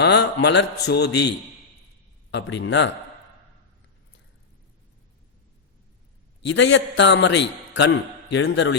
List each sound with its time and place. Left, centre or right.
0.0 s a man's voice: left
2.3 s a man's voice: left
6.5 s a man's voice: left